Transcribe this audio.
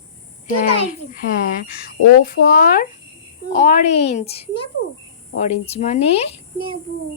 হ্যাঁ। O for orange. লেবু। Orange মানে? লেবু।